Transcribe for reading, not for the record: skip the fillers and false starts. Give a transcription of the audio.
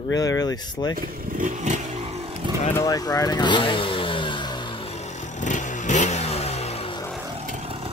Really, really slick. Kind of like riding on ice.